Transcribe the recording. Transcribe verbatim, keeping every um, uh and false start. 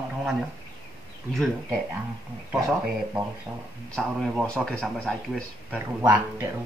Rong wulan ya. Punjul ya. Dek anu Poso? Dek poso. Saurunge poso, guys, sampai saiki wis bar Ruwah, dek.